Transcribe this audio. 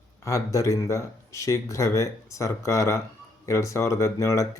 ಆದ್ದರಿಂದ ಶೀಘ್ರವೇ ಸರ್ಕಾರ 2017ಕ್ಕೆ.